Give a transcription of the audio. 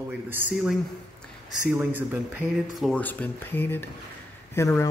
The way to the ceiling. Ceilings have been painted, floor's been painted, and around.